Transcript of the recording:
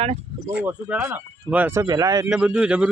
બહુ વર્ષો પહેલા ને. વર્ષો પહેલા એટલે બધું જબરું.